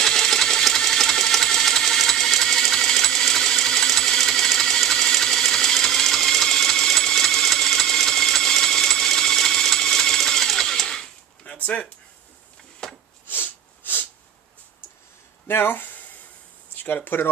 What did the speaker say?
That's it. Now, just got to put it